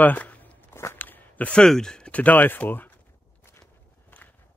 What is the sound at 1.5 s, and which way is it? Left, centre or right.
Speech, centre.